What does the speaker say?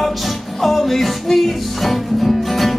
On his knees.